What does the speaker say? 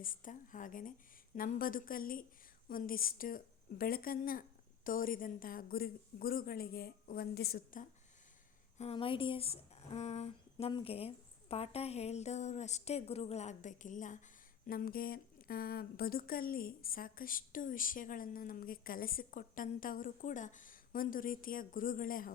ಹಾಗೆಯೇ ನಮ್ಮ ಬದುಕಲ್ಲಿ ಒಂದಿಷ್ಟು ಬೆಳಕನ್ನು ತೋರಿದಂತಹ ಗುರುಗಳಿಗೆ ವಂದಿಸುತ್ತಾ, ಮೈ ಡಿಯರ್ಸ್, ನಮಗೆ ಪಾಠ ಹೇಳಿದವರು ಅಷ್ಟೇ ಗುರುಗಳಾಗಬೇಕಿಲ್ಲ, ನಮಗೆ ಬದುಕಲ್ಲಿ ಸಾಕಷ್ಟು ವಿಷಯಗಳನ್ನು ನಮಗೆ ಕಲಿಸಿಕೊಟ್ಟಂಥವರು ಕೂಡ ಒಂದು ರೀತಿಯ ಗುರುಗಳೇ.